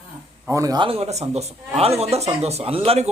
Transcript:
அவனுக்கு ஆளுங்க வந்தால் சந்தோஷம், ஆளுங்க வந்தால் சந்தோஷம், எல்லாரையும்.